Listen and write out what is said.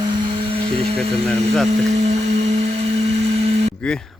Kiriş betonlarımızı attık. Bugün.